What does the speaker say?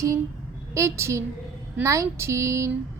18, 19.